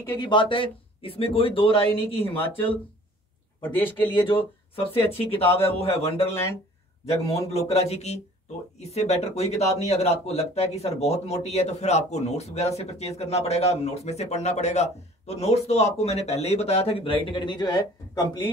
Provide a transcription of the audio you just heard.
की बात है, इसमें कोई दो राय नहीं कि हिमाचल प्रदेश के लिए जो सबसे अच्छी किताब है वो है वंडरलैंड जगमोहन बलोकरा जी की। तो इससे बेटर कोई किताब नहीं। अगर आपको लगता है कि सर बहुत मोटी है तो फिर आपको नोट्स वगैरह से परचेज करना पड़ेगा, नोट्स में से पढ़ना पड़ेगा। तो नोट्स तो आपको मैंने पहले ही बताया था कि ब्राइट एकेडमी जो है कंप्लीट।